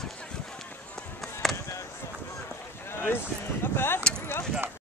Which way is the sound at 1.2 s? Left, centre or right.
Centre.